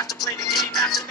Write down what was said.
To play the game.